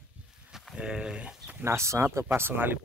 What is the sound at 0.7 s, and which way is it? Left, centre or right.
Speech, centre.